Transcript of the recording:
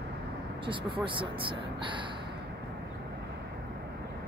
Just before sunset.